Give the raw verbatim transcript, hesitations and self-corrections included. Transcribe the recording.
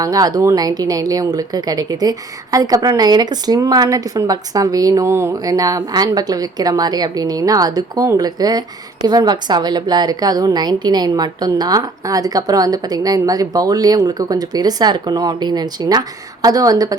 அதுவும் நைன்ட்டி நைன்லேயே உங்களுக்கு கிடைக்கிது. அதுக்கப்புறம் நான் எனக்கு ஸ்லிம்மான டிஃபன் பாக்ஸ் தான் வேணும், நான் ஹேண்ட்பேக்கில் விற்கிற மாதிரி அப்படின்னீங்கன்னா அதுக்கும் உங்களுக்கு டிஃபன் பாக்ஸ் அவைலபிளாக இருக்குது. அதுவும் நைன்ட்டி நைன் மட்டும்தான். அதுக்கப்புறம் வந்து பார்த்திங்கன்னா இந்த மாதிரி பவுல்லேயே உங்களுக்கு கொஞ்சம் பெருசாக இருக்கணும் அப்படின்னு நினச்சிங்கன்னா அதுவும் வந்து.